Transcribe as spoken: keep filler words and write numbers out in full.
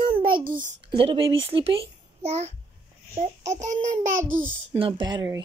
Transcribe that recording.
Baby. Little baby sleeping? Yeah. But I don't know baby. No battery.